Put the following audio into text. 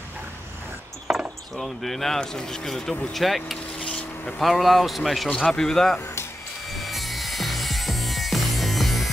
So what I'm going to do now is I'm just going to double check the parallels to make sure I'm happy with that.